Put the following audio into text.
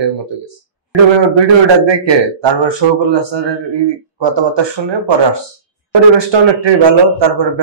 মতো গেছে। ভিডিওটা দেখে তারপর শফিকুল্লাহ স্যারের কথাবার্তা শুনে পরে আসছে। পরিবেশটা অনেকটাই ভালো। তারপরে।